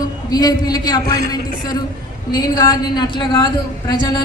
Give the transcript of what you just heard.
విఐపీలకి appointment ఇస్తారు. నేను అట్లా కాదు, ప్రజల.